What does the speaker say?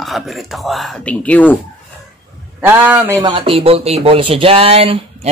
Copyright ako ah. Thank you. May mga table-table siya dyan.